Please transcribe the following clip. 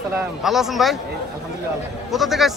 ভালো আছেন ভাই? কোথা থেকে?